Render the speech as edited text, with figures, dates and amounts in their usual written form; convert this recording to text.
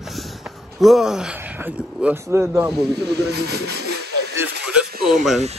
We're slowing down, but we said we're gonna do 50 like this, bro. Let's go, man.